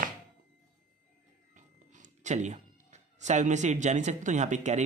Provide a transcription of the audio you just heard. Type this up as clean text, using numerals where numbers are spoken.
चलिए 7 में से 8 जा नहीं सकते तो यहाँ पे कैरी।